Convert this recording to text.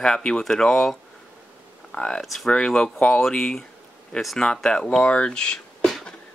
Happy with it all. It's very low quality. It's not that large.